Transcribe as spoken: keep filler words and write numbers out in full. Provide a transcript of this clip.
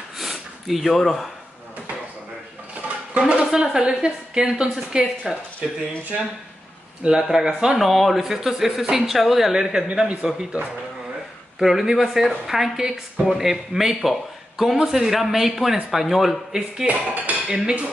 Y lloro. No, son las alergias. ¿Cómo no son las alergias? ¿Qué entonces qué es? ¿Que te hinchan? ¿La tragazón? No, Luis, esto es, esto es hinchado de alergias. Mira mis ojitos. A ver, a ver. Pero Luis me iba a hacer pancakes con eh, maple. ¿Cómo se dirá maple en español? Es que en México